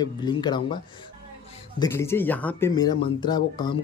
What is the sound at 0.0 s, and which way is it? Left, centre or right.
Speech, centre.